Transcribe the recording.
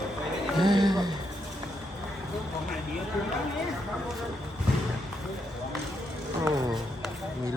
โอ้ มี